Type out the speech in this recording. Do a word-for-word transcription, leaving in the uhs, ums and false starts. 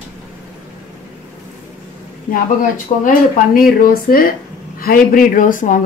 ஞாபகம் வச்சுக்கோங்க, இது பன்னீர் rose, hybrid rose வாங்க.